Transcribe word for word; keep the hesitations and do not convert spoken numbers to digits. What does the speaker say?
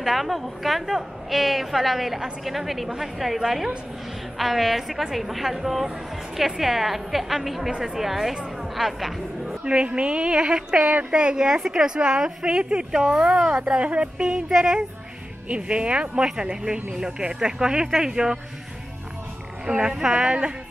Andábamos buscando en Falabella, así que nos venimos a Stradivarius a ver si conseguimos algo que se adapte a mis necesidades acá. Luismi es experta, ella se creó su outfit y todo a través de Pinterest. Y vean, muéstrales, Luismi, lo que tú escogiste y yo una falda.